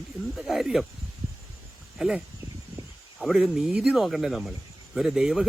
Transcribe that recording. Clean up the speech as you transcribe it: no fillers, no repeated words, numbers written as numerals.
എന്ത് കാര്യം അല്ലേ? അവിടെ ഒരു നീതി നോക്കണ്ടേ നമ്മൾ? ഒരു ദൈവ.